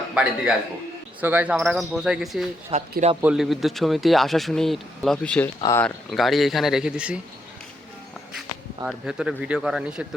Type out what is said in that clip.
বাড়ির দিকে আসবো। সো গাইস, আমরা এখন পৌঁছাই গেছি সাতক্ষীরা পল্লী বিদ্যুৎ সমিতি আশাশুনির অফিসে। আর গাড়ি এখানে রেখে দিছি, আর ভেতরে ভিডিও করা নিষেধ।